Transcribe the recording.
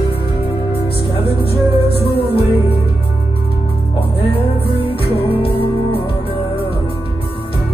Scavengers will wait on every corner.